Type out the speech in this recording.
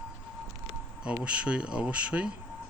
অবশ্যই অবশ্যই।